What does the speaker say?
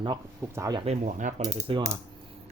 น็อกลูกสาวอยากได้หมวกนะครับก็เลยไปซื้อมา